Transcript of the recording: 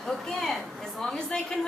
Hook in, as long as they can.